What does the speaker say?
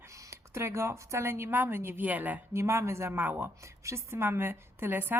którego wcale nie mamy niewiele, nie mamy za mało. Wszyscy mamy tyle samo.